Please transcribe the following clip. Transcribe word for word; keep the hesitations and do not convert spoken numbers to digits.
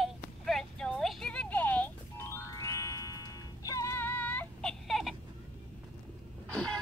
First wish of the day. Ta-da!